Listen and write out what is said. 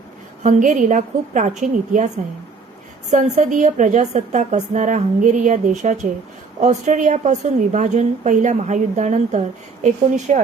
हंगेरीला खूप प्राचीन इतिहास आहे. संसदीय प्रजासत्ताक असणारा हंगेरी या देशाचे ऑस्ट्रियापासून विभाजन पहिल्या महायुद्धानंतर 1900.